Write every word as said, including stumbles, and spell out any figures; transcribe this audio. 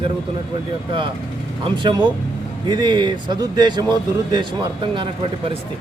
జరుగుతున్నటువంటి యొక్క అంశము ఇది. సదుద్దేశమో దురుద్దేశమో అర్థం కానటువంటి పరిస్థితి.